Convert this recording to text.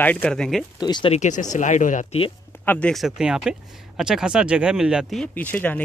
Slide कर देंगे तो इस तरीके से स्लाइड हो जाती है। आप देख सकते हैं यहाँ पे अच्छा खासा जगह मिल जाती है पीछे जाने।